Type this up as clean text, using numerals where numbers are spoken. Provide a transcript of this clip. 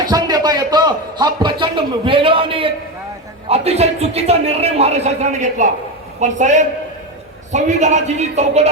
आरक्षण देता येतं. हा प्रचंड वेगळा आणि एक अतिशय चुकीचा निर्णय महाराष्ट्र शासनाने घेतला. पण साहेब, संविधानाची जी चौकट.